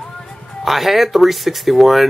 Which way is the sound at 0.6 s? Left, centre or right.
Centre.